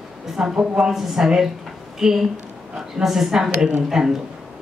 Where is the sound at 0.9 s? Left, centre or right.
Centre.